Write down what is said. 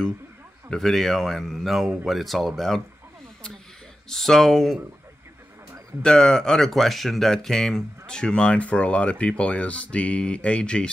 The video and know what it's all about. So the other question that came to mind for a lot of people is the AG.